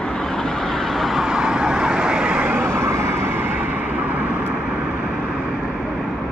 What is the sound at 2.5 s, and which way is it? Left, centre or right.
Vehicle, right.